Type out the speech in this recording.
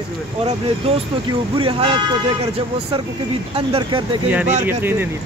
और अपने दोस्तों की वो बुरी हालत को देखकर जब वो सर को कभी अंदर करते, कभी बाहर करते।